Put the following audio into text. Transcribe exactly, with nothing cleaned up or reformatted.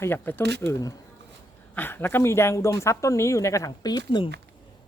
ขยับไปต้นอื่น อ่ะแล้วก็มีแดงอุดมทรัพย์ต้นนี้อยู่ในกระถางปี๊บหนึ่ง